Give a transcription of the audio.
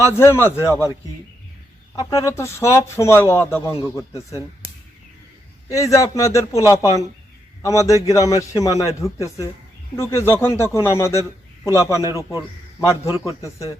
মাঝে মাঝে আবার কি? আপনারা তো সব সময় ওয়াদা ভঙ্গ করতেছেন। এই যে আপনাদের পোলাপান আমাদের গ্রামের সীমানায় ঢুকতেছে, ঢুকে যখন তখন আমাদের পোলাপানের উপর মারধর করতেছে।